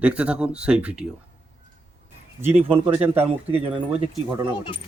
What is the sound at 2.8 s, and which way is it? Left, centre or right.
Speech, centre.